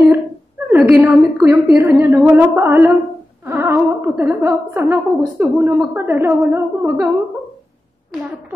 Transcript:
Na ginamit ko yung pera niya na wala paalam. Naaawa po talaga ako. Sana ko gusto mo na magpadala, wala akong magawa. Lahat po.